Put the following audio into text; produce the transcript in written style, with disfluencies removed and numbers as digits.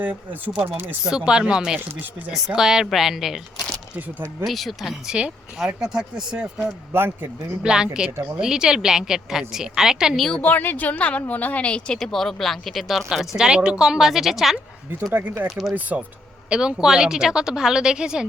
Super মম। Super মমের। 120 পিসের একটা square ব্র্যান্ডের টিস্যু থাকবে। টিস্যু থাকছে। আরেকটা থাকতেছে একটা blanket, baby blanket, যেটা বলে। লিটল ব্ল্যাঙ্কেট থাকছে। আর একটা নিউ বর্নের জন্য আমার মনে হয় না এর চাইতে বড় ব্ল্যাঙ্কেটের দরকার আছে। যারা একটু কম বাজেটে চান। ভিতরটা কিন্তু একেবারেই সফট এবং কোয়ালিটিটা কত ভালো দেখেছেন।